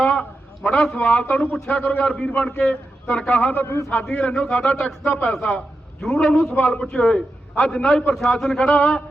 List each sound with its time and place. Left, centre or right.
0.0 s a man's voice: centre
1.8 s a man's voice: left
2.1 s a man's voice: centre
3.5 s a man's voice: left
3.8 s a man's voice: centre